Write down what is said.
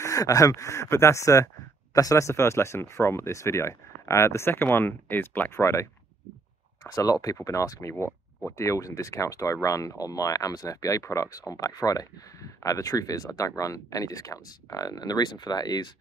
But that's the first lesson from this video. The second one is Black Friday. So a lot of people have been asking me what deals and discounts do I run on my Amazon FBA products on Black Friday. The truth is I don't run any discounts. And the reason for that is